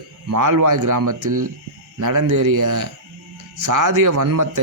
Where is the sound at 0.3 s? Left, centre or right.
Right.